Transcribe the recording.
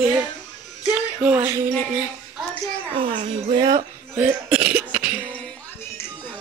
Will.